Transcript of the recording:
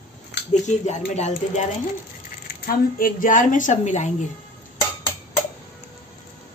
देखिए जार में डालते जा रहे हैं। हम एक जार में सब मिलाएंगे।